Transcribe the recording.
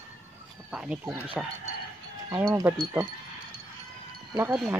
Papanik yung isa. Ayaw mo ba dito? Lakad na.